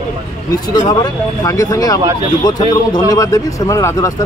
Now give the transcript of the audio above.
ନିଶ୍ଚିତ ଭାବରେ ସାଙ୍ଗେ ସାଙ୍ଗେ ଯୁବ ଛାତ୍ରଙ୍କୁ ଧନ୍ୟବାଦ ଦେବି, ସେମାନେ ରାଜରାସ୍ତାରେ।